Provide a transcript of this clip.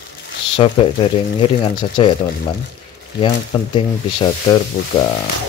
Sobek dari ngiringan saja ya teman-teman, yang penting bisa terbuka.